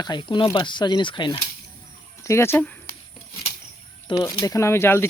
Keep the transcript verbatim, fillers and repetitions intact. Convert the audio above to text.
খাই, কোনো বাসা জিনিস খাই না, ঠিক আছে? তো দেখুন আমি জাল দিচ্ছি।